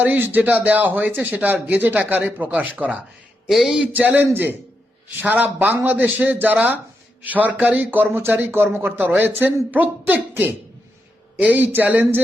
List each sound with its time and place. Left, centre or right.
0.0 s a man's voice: right
3.5 s speech: centre
3.9 s a man's voice: right